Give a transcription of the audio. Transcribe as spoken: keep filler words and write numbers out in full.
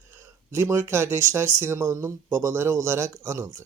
Lumiere kardeşler sinemanın babaları olarak anıldı.